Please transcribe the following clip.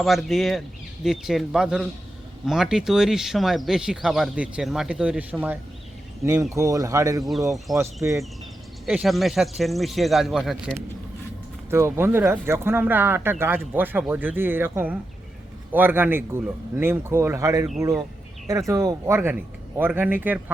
খাবার দিয়ে দিচ্ছেন, বা ধরুন মাটি তৈরির সময় বেশি খাবার দিচ্ছেন, মাটি তৈরির সময় নিমখোল, হাড়ের গুঁড়ো, ফসফেট এইসব মেশাচ্ছেন, মিশিয়ে গাছ বসাচ্ছেন। তো বন্ধুরা, যখন আমরা একটা গাছ বসাবো, যদি এরকম অর্গানিকগুলো, নিমখোল, হাড়ের গুঁড়ো, এরা তো অর্গানিকের।